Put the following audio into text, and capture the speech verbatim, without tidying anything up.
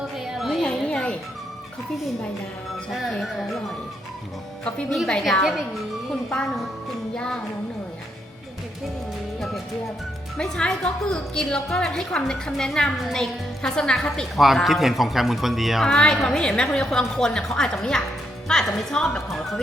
โอเคอร่อย นี่ไงนี่ไง Coffee Bean by ดาว shortcake เขาอร่อย Coffee Bean by ดาว เปรียบเทียบอย่างนี้ คุณป้าน้องคุณย่าน้องเนยอ่ะ เปรียบเทียบอย่างนี้ อย่าเปรียบเทียบ ไม่ใช่ก็คือกินแล้วก็ให้ความคำแนะนำในทัศนคติของ ความคิดเห็นของแคมูลคนเดียว ใช่ความคิดเห็นแม่คนเดียวคนบางคนน่ะเขาอาจจะไม่อยากเขาอาจจะไม่ชอบแบบของเขา